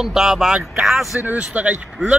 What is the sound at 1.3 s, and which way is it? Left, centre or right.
Speech, right.